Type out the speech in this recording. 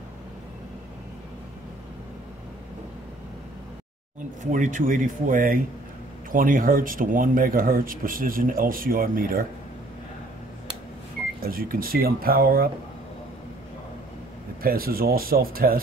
4284A, 20 hertz to 1 megahertz precision LCR meter. As you can see on power up, it passes all self-tests.